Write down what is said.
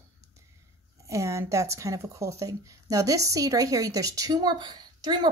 And that's kind of a cool thing. Now this seed right here, there's three more.